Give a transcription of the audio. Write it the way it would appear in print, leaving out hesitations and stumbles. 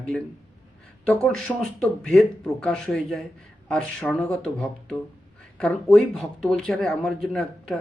লাগলেন, তখন সমস্ত ভেদ প্রকাশ হয়ে যায়। আর শরণাগত ভক্ত, কারণ ওই ভক্ত বলছে, আরে আমার জন্য একটা।